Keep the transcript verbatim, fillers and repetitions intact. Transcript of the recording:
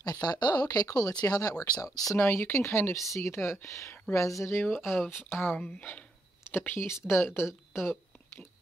I thought, oh, okay, cool. Let's see how that works out. So now you can kind of see the residue of um, the piece, the, the, the